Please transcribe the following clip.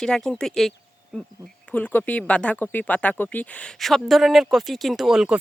কিন্তু এই ফুলকপি, বাঁধাকপি, পাতাকপি সব ধরনের কপি কিন্তু ওলকপি।